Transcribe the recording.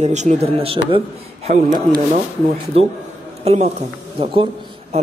يعني شنو درنا الشباب؟ حاولنا اننا نوحدوا المقام، d'accord.